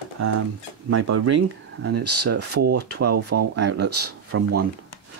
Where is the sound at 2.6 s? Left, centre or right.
Right.